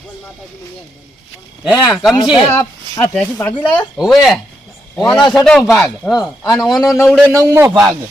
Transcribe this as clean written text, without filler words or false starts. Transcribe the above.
હે કમસી. આ ભેંસી ભાગી લાયા? હોવે, ઓનો છઠ્ઠો ભાગ અને ઓનો નવડે નવમો ભાગ.